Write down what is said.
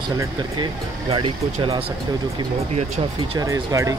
Select करके गाड़ी को चला सकते हो, जो कि बहुत ही अच्छा फीचर है इस गाड़ी।